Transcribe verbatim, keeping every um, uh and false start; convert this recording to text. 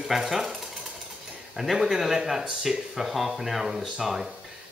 Batter, and then we're going to let that sit for half an hour on the side.